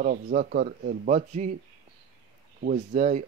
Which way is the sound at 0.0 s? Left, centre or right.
Right.